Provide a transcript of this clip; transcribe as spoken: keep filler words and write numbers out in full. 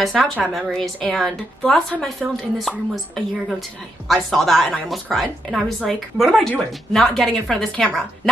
My Snapchat memories, and the last time I filmed in this room was a year ago today. I saw that and I almost cried, and I was like, what am I doing? Not getting in front of this camera.